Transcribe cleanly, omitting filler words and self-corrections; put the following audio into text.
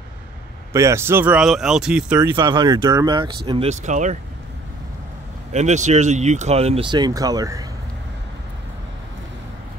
But yeah, Silverado LT 3500 Duramax in this color. And this here's a Yukon in the same color.